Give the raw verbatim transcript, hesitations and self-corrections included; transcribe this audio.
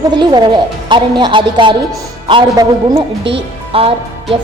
ಸಂದರ್ಭದಲ್ಲಿ ಅರಣ್ಯ ಅಧಿಕಾರಿ ಆರ್ ಬಹುಗುಣ್, ಡಿಆರ್ಎಫ್.